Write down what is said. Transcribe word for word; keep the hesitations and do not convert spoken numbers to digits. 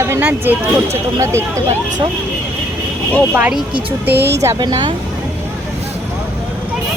যাবে না, জেদ করছে, তোমরা দেখতে পাচ্ছ। ও বাড়ি কিছুতেই যাবে না।